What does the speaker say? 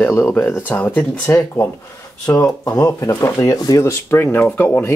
A little bit at the time. I didn't take one, so I'm hoping I've got the other spring. Now I've got one here.